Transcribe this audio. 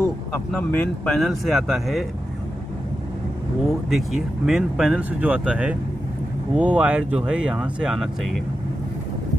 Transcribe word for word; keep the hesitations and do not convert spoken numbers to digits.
अपना main panel से आता है वो देखिए, मेन पैनल से जो आता है वो वायर जो है यहाँ से आना चाहिए।